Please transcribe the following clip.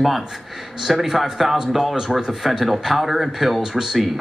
Month, $75,000 worth of fentanyl powder and pills were seized.